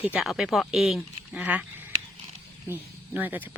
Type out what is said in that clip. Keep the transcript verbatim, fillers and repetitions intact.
ที่จะเอาไปเพาะเองนะคะ นี่หน่วยก็จะ